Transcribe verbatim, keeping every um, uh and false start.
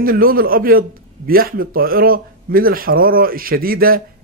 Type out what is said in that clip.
إن اللون الأبيض بيحمي الطائرة من الحرارة الشديدة.